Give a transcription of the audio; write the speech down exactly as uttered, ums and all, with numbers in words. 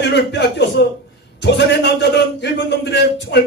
자유를 빼앗겨서 조선의 남자들은 일본 놈들의 총을.